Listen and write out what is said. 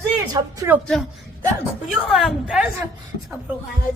선생님 잡을 필요 없잖아. 난 고녀랑 다른 사람 잡으러 가야지.